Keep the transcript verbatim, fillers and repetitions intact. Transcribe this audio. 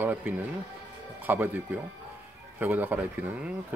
갈아입히는 가발도 있고요. 별거 다 갈아입히는.